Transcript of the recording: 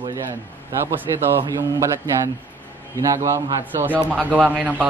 Yan. Tapos ito, yung balat niyan, ginagawa kong hot sauce. Hindi ako makagawa ngayon ng